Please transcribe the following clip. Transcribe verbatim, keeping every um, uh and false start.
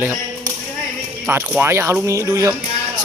เลยครับ ตัดขวายาวลูกนี้ดูครับ